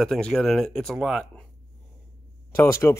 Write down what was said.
That thing's got in it. It's a lot. Telescope.